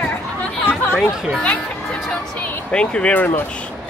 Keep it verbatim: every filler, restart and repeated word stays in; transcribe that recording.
Thank you. Welcome to Chongqing. Thank you very much.